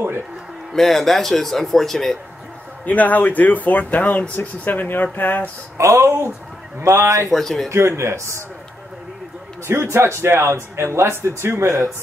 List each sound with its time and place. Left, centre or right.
0.7 s speech: centre
2.8 s speech: left
5.8 s a man's voice: right
7.2 s speech: centre
7.7 s speech: right
9.7 s speech: right